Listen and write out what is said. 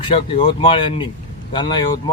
यवतमाळ यांनी त्यांना यवतमाळ.